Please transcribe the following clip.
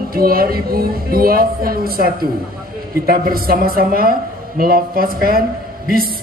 2021. Kita bersama-sama melafazkan.